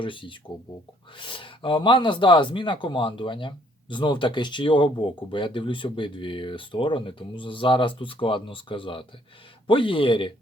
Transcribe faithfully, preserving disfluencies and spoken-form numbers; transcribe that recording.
Російського боку. Манас, да, зміна командування. Знов таки, з чийого боку, бо я дивлюсь обидві сторони, тому зараз тут складно сказати. По Єрі.